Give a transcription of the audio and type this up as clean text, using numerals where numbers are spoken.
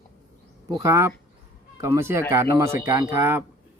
ผู้ครับ ก็มาเชียร์การนมัสการครับ